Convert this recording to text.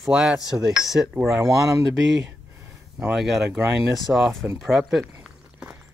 Flat so they sit where I want them to be. Now I gotta grind this off and prep it.